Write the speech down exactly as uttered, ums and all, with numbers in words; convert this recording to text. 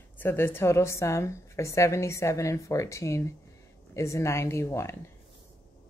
So the total sum for seventy-seven and fourteen is ninety-one.